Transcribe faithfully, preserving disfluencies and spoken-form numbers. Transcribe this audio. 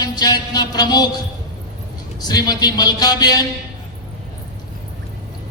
પંચાયતના પ્રમુખ શ્રીમતી મલકાબેન.